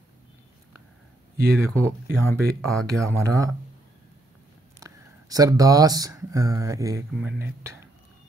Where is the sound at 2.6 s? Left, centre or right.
Centre.